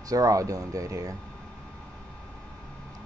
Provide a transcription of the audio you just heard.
So we're all doing good here.